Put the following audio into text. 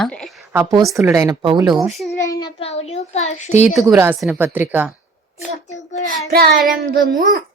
అపోస్తులుడైన పౌలు తీతుకు వ్రాసిన పత్రిక. ప్రారంభము.